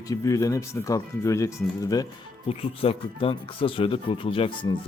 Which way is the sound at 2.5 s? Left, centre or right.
Left.